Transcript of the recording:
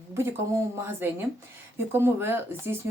В будь-якому магазині, в якому ви здійснюєте.